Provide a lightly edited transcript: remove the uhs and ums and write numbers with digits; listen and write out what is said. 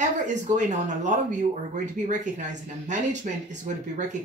Whatever is going on, a lot of you are going to be recognizing, and management is going to be recognizing.